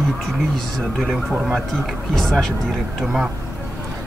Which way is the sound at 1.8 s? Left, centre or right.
Centre.